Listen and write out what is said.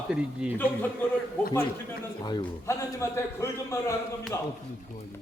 때리지. 부정선거를 못 밝히면은 아유. 하나님한테 거짓말을 하는 겁니다.